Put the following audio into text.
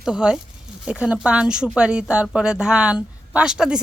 তো হয় এখানে পান সুপারি, তারপরে ধান, পাঁচটা দিছে।